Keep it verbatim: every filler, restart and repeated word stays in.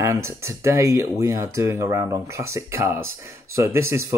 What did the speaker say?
And today we are doing a round on classic cars. So this is for